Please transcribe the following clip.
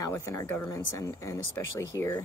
Within our governments and especially here.